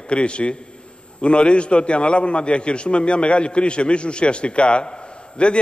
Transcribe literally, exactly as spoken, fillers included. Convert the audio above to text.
Κρίση, γνωρίζετε ότι αναλάβαμε να διαχειριστούμε μια μεγάλη κρίση. Εμείς ουσιαστικά δεν